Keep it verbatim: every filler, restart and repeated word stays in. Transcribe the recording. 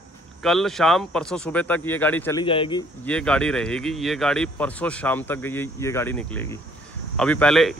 कल शाम परसों सुबह तक ये गाड़ी चली जाएगी, ये गाड़ी रहेगी, ये गाड़ी परसों शाम तक ये ये गाड़ी निकलेगी। अभी पहले।